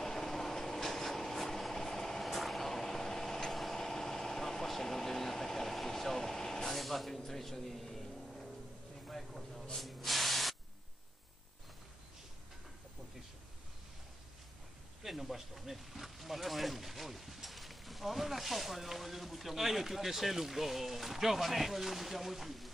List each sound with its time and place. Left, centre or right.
0.0 s vehicle: centre
2.2 s vehicle: centre
7.2 s speech: centre
9.0 s a sound: centre
9.8 s spray: centre
15.0 s speech: centre